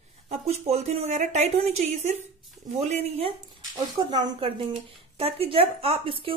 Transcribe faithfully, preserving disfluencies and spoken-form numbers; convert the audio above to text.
अब कुछ पॉलिथीन वगैरह टाइट होनी चाहिए, सिर्फ वो लेनी है और उसको राउंड कर देंगे ताकि जब आप इसके।